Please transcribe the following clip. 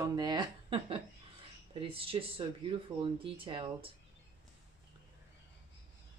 On there. But it's just so beautiful and detailed.